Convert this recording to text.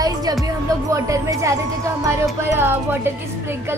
जब भी हम लोग वाटर में जा रहे थे तो हमारे ऊपर वाटर की स्प्रिंकल।